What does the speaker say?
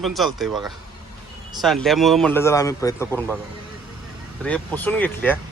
पण चालतंय बघा. सांडल्यामुळं म्हणलं जरा आम्ही प्रयत्न करून बघा. तर हे पुसून घेतल्या.